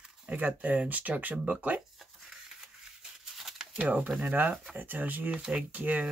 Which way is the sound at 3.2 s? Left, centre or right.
Centre.